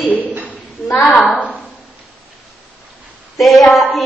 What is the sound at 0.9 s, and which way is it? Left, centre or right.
Speech, left.